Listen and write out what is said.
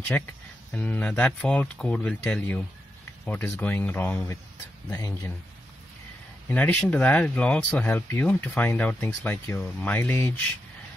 Check, and that fault code will tell you what is going wrong with the engine. In addition to that, it will also help you to find out things like your mileage.